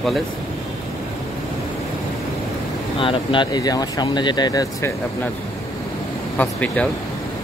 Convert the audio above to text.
College. আর আপনার এই যে আমার সামনে যেটা, এটা হচ্ছে আপনার হসপিটাল।